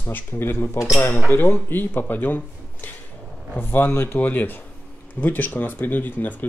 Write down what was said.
Наш шпингалет мы поправим, уберем и попадем в ванной туалет. Вытяжка у нас принудительно включена.